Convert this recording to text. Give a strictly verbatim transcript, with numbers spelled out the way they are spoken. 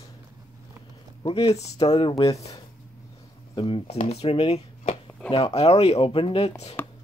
We're gonna get started with the, the Mystery Mini. Now, I already opened it.